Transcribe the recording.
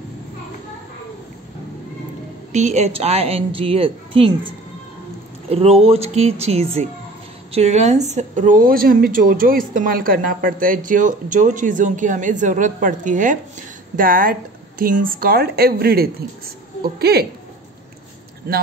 THINGS, things, रोज की चीज़ें। Children's, रोज हमें जो जो इस्तेमाल करना पड़ता है, जो जो चीज़ों की हमें ज़रूरत पड़ती है, that things called everyday things. Okay. Now.